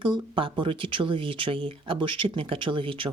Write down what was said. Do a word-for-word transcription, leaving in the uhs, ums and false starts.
Папороті чоловічої або щитника чоловічого.